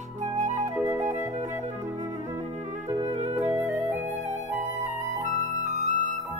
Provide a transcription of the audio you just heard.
(no speech)